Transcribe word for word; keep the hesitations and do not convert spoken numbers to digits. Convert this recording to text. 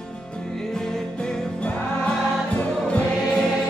E te.